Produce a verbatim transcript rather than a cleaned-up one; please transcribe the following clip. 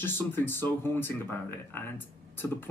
Just something so haunting about it, and to the point.